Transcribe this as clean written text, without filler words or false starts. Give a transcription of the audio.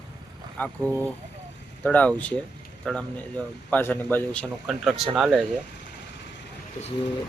આખું તળાવ છે. તળાવને જો પાછળની બાજુ છે એનું કન્સ્ટ્રક્શન હાલે છે. પછી.